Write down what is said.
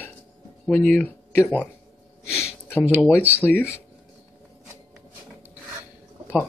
when you get one. Comes in a white sleeve. Pop.